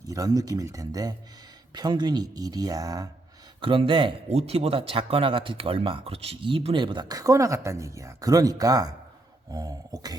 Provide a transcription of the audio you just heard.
이런 느낌일 텐데 평균이 1이야. 그런데 5t보다 작거나 같을 게 얼마? 그렇지. 2분의 1보다 크거나 같다는 얘기야. 그러니까 오케이.